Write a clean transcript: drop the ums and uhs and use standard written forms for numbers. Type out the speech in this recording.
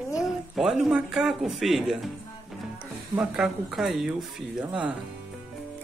Olha o macaco, filha. O macaco caiu, filha. Olha lá.